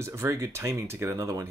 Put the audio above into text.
It's very good timing to get another one.